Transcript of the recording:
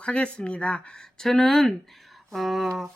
하겠습니다. 저는